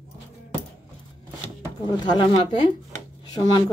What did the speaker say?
পুরো থালার মাপে সমান।